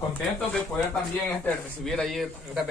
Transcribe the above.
Contentos de poder también recibir allí esta